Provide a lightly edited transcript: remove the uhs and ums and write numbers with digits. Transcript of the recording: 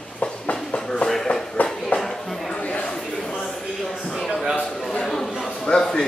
Remember redhead, Lefty.